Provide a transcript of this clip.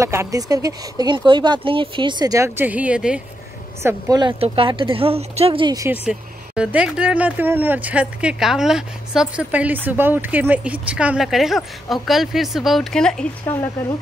काट दिस करके, लेकिन कोई बात नहीं है, फिर से जग जही। ये दे सब्बो ला तो काट दे हूँ, जग जही फिर से। तो देख रहे हो ना तुमन मोर छत के काम ला, सबसे पहली सुबह उठ के मैं इच काम ला करे हूँ और कल फिर सुबह उठ के ना इच काम ला करूँ।